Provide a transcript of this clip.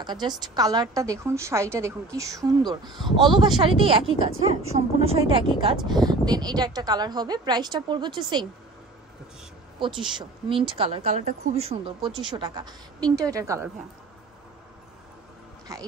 টাকা। জাস্ট কালারটা দেখুন, শাড়িটা দেখুন কি সুন্দর। অল ওভার শাড়িতেই একই কাজ, হ্যাঁ, সম্পূর্ণ শাড়িতে একই কাজ। দেন এটা একটা কালার হবে, প্রাইসটা পড়বে হচ্ছে same 2500। Mint colour, কালারটা খুবই সুন্দর, 2500 টাকা। পিঙ্কটা এটার কালার ভাইয়া। হ্যাঁ।